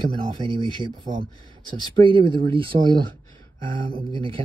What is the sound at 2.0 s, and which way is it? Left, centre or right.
Speech, centre.